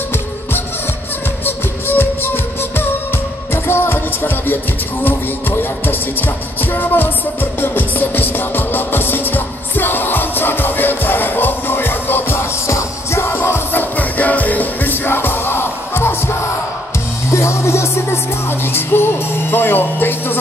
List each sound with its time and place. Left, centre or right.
1.4 s music: left
12.6 s music: left
13.7 s music: left
17.3 s music: left
18.7 s music: left